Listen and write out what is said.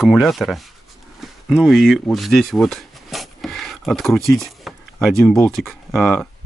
Аккумулятора. Ну и вот здесь вот открутить один болтик.